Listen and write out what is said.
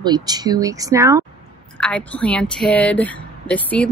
2 weeks now. I planted the seed.